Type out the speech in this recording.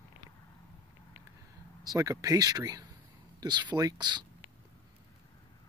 It's like a pastry. Just flakes.